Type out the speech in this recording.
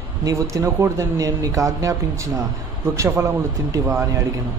నీవు తినకూడదని నేను నీకు ఆజ్ఞాపించిన వృక్షఫలములు తింటివా అని అడిగెను.